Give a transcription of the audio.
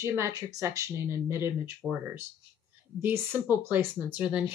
geometric sectioning and mid-image borders. These simple placements are then